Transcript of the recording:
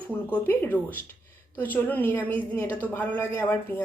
ফুলকপির রোস্ট। তো চলুন, নিরামিষ দিন এটা তো ভালো লাগে, আবার পেঁয়াজ।